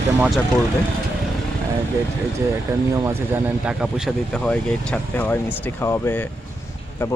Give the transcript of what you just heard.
মজা করবে। গেট, এই যে একটা নিয়ম আছে জানেন, টাকা পয়সা দিতে হয়, গেট ছাড়তে হয়, মিষ্টি খাওয়াবে। তারপর।